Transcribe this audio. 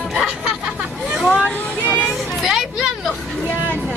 Jorge. Se va aislando. Diana.